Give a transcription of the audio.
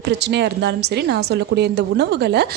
பிரச்சனையாக இருந்தாலும் சரி, நான் சொல்லக்கூடிய இந்த உணவுகளை